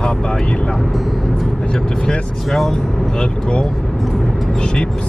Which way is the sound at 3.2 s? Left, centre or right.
Left.